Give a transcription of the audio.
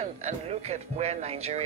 And look at where Nigeria.